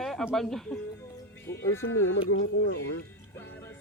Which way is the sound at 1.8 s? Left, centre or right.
Left.